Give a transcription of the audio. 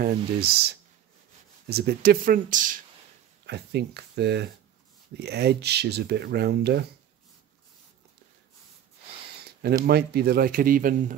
Hand is a bit different. I think the edge is a bit rounder. And it might be that I could even